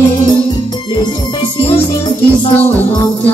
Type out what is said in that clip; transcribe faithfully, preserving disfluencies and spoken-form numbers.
ลืมสิ้นไปเสียสิ่งที่เศร้าหมองใจ